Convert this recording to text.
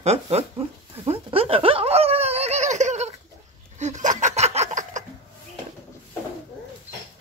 Hah? Hah?